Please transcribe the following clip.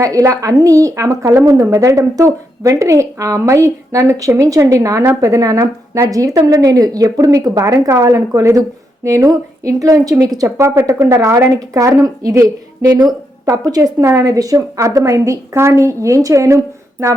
ఇలా అన్నీ ఆమె కళ్ళ ముందు మెదలడంతో వెంటనే ఆ అమ్మాయి, నన్ను క్షమించండి నాన్న, పెదనాన్న, నా జీవితంలో నేను ఎప్పుడు మీకు భారం కావాలనుకోలేదు. నేను ఇంట్లో నుంచి మీకు చెప్పా పెట్టకుండా రావడానికి కారణం ఇదే. నేను తప్పు చేస్తున్నాననే విషయం అర్థమైంది. కానీ ఏం చేయను, నా